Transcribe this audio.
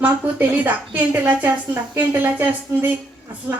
మాకు తెలియదు అక్క ఏంటి ఇలా చేస్తుంది, అక్క ఏంటి ఇలా చేస్తుంది, అసలు.